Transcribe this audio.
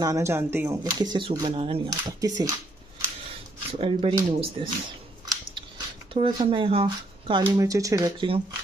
बनाना जानते ही होंगे, किसे सूप बनाना नहीं आता किसे। So everybody knows this. थोड़ा सा मैं यहाँ काली मिर्चें छिड़क रही हूँ।